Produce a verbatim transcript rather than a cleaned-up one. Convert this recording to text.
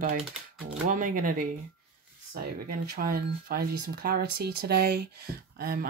Both. What am I gonna do? So we're gonna try and find you some clarity today. Um,